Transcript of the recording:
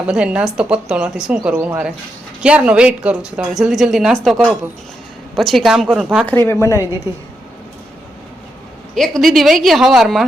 બધાને નાસ્તો પતતો નથી, શું કરવું મારે? ક્યારનો વેઇટ કરું છું. તમે જલ્દી જલ્દી નાસ્તો કરો, પછી કામ કરું. ભાખરી મેં બનાવી દીધી. એક દીદી વહી ગયા હવારમાં.